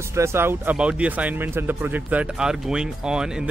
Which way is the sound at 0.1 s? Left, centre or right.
Centre.